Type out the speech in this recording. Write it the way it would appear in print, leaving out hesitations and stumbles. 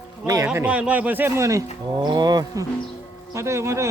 ไม่หยังคะนี่ 100% มื้อนี่ โอ้ มาเด้อ มาเด้อ